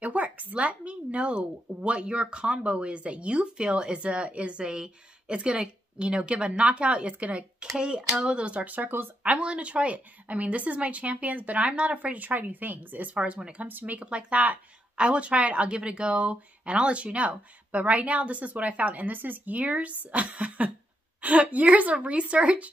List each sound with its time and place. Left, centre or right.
0.0 s speech: right
13.7 s speech: right
13.9 s speech: right